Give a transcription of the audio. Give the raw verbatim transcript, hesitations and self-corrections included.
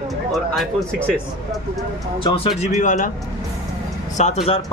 और iPhone six S चौंसठ G B वाला सात हज़ार।